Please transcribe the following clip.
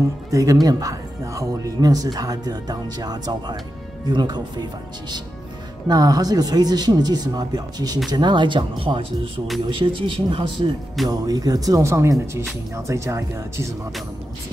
的一个面盘，然后里面是它的当家招牌 Unico 非凡机芯。那它是一个垂直性的计时码表机芯。简单来讲的话，就是说有一些机芯它是有一个自动上链的机芯，然后再加一个计时码表的模组。